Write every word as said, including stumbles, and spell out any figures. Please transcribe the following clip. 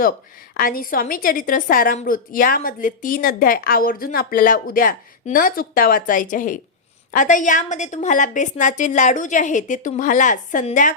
आणि स्वामी चरित्र सारामृत यामधले तीन अध्याय आवर्जून आपल्याला उद्या न चुकता वाचायचे आहे. आता यामध्ये तुम्हाला बेसनाचे लाडू जे आहे ते तुम्हाला संध्या.